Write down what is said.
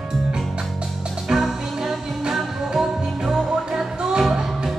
Apinagin ako og tinuod na to.